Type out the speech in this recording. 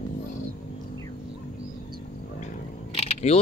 Yun.